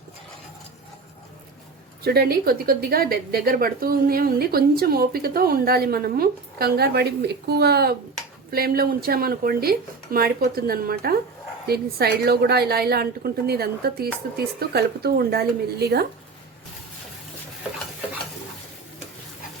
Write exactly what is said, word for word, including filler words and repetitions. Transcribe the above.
చూడండి, కొద్ది కొద్దిగా దగ్గర పడుతూనే ఉంది. కొంచెం ఓపికతో ఉండాలి మనము. కంగారు పడి ఎక్కువ ఫ్లేమ్లో ఉంచామనుకోండి మాడిపోతుంది అనమాట. దీని సైడ్లో కూడా ఇలా ఇలా అంటుకుంటుంది. ఇదంతా తీస్తూ తీస్తూ కలుపుతూ ఉండాలి మెల్లిగా.